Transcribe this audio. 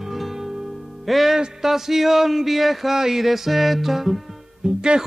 Estación vieja y deshecha que.